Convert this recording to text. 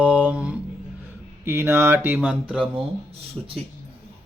ఈనాటి మంత్రము శుచి.